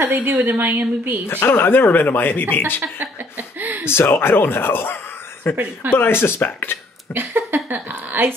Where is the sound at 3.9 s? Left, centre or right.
Left.